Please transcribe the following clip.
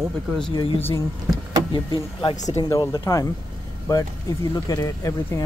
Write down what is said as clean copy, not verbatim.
Because you've been like sitting there all the time. But if you look at it, everything.